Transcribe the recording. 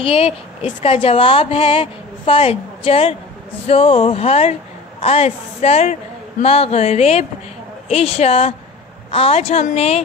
ये इसका जवाब है फ़ज्र, ज़ोहर, असर, मग़रिब, इशा। आज हमने।